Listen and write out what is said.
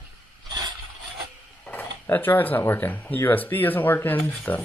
That drive's not working. The USB isn't working. The